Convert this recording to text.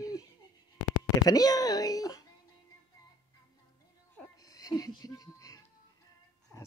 Tiffany ơi.